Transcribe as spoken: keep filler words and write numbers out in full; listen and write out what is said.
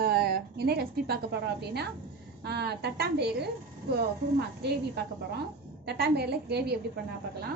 என்ன ரெசிபி பார்க்க போகிறோம் அப்படின்னா, தட்டாம்பயிறு குருமா கிரேவி பார்க்க போகிறோம். தட்டாம்பயிரில் கிரேவி எப்படி பண்ணால் பார்க்கலாம்.